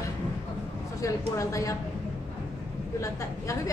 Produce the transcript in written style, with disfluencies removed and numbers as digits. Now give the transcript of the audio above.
Sosiaalipuolelta ja kyllä, että, ja hyviä.